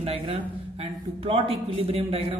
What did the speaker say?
Diagram, and to plot equilibrium diagram.